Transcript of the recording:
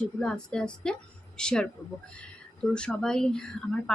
সেগুলো আস্তে আস্তে শেয়ার করব। তো সবাই আমার।